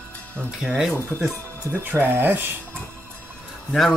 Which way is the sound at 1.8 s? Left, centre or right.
Right.